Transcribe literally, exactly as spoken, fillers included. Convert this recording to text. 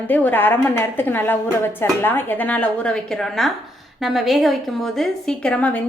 வந்து ஒரு அரை மணி நேரத்துக்கு நல்லா ஊற வச்சிடலாம். எதனால் ஊற வைக்கிறோன்னா, நம்ம வேக வைக்கும்போது சீக்கிரமாக வெந்து.